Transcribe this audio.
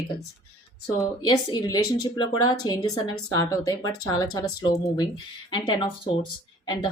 So yes, ఈ రిలేషన్షిప్లో కూడా చేంజెస్ అనేవి స్టార్ట్ అవుతాయి, బట్ చాలా చాలా slow moving. And Ten of Swords and the